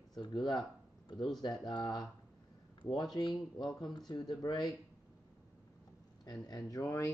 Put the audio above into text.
So good luck for those that are watching. Welcome to the break and enjoy.